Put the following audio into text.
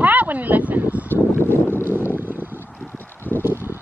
Hat when he listens.